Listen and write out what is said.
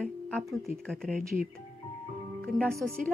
a plutit către Egipt. Când a sosit.